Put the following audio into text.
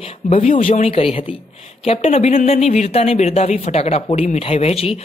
ભવ્ય ઉજવણી કરી હતી. કેપ્ટન અભિનંદનની વીરતાને બિરદાવી ફટાકડા ફોડી, મીઠાઈ વહેંચી.